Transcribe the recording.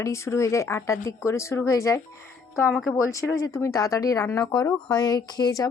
শুরু হয়ে যায়, 8টার দিক করে শুরু হয়ে যায়। তো আমাকে বলছিল যে তুমি তাড়াতাড়ি রান্না করো, হয় খেয়ে যাব।